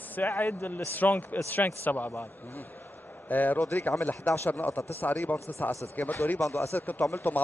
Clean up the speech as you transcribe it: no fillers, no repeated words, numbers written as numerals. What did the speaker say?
ساعد ال strength تبعه بعد. رودريك عمل 11 نقطة، 9 rebound، 9 assist، كان بده rebound و assist كنتوا عملتوا مع.